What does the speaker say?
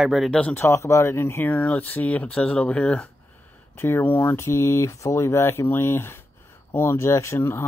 Hybrid. It doesn't talk about it in here. Let's see if it says it over here. 2-year warranty, fully vacuumly, oil injection.